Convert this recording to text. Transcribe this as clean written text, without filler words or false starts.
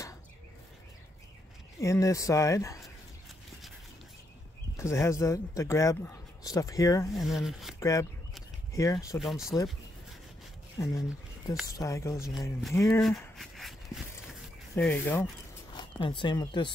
In this side, because it has the grab stuff here and then grab here so don't slip. And then this side goes right in here. There you go. And same with this.